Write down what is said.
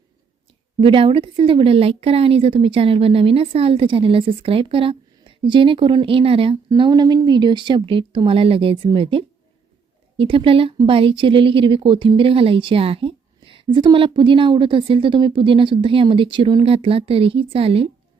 Video आवडत असेल तर व्हिडिओ लाईक करा आणि जर तुम्ही चॅनलवर नवीन असाल तर चॅनलला सबस्क्राईब करा, जेणेकरून येणाऱ्या नवनवीन व्हिडिओजचे अपडेट तुम्हाला लगेच मिळतील. इथे आपल्याला बारीक चिरलेली हिरवी कोथिंबीर घालायची आहे. जर तुम्हाला पुदिना आवडत असेल तर तुम्ही पुदिनासुद्धा यामध्ये चिरून घातला तरीही चालेल.